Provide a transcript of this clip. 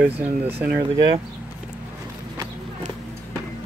Goes in the center of the guy.